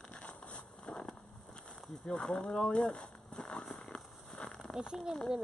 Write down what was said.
Do you feel cold at all yet? I think I'm gonna.